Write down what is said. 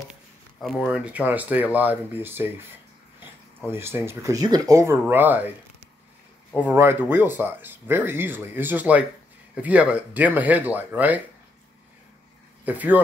I'm more into trying to stay alive and be safe on these things because you can override the wheel size very easily. It's just like if you have a dim headlight, right? If you're